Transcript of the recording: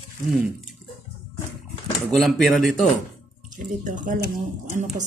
Pag walang pera dito. Dito, akala mo, ano ka.